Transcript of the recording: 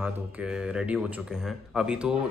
धो के रेडी हो चुके हैं। अभी तो।